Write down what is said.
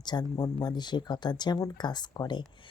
যার মন মানসিকতা যেমন কাজ করে।